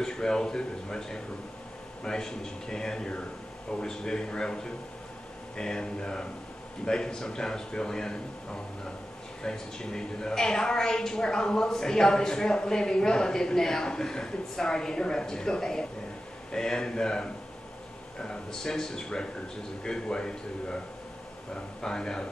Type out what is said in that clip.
Relative, as much information as you can, your oldest living relative, and they can sometimes fill in on things that you need to know. At our age, we're almost the oldest living relative now. Sorry to interrupt you. Go ahead. Yeah. And the census records is a good way to find out.